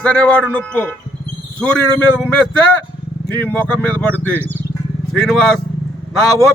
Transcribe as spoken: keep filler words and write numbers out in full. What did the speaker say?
అనేవాడు నొప్పు సూర్యుడి మీద ఉమ్మేస్తే నీ ముఖం మీద పడుద్ది. శ్రీనివాస్, నా ఓ.